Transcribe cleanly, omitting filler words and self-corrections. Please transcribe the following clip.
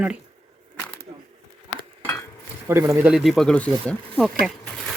ನೋಡಿ. ನೋಡಿ ಮೇಡಮ್, ಇದರಲ್ಲಿ ದೀಪಗಳು ಸಿಗುತ್ತೆ. ಓಕೆ.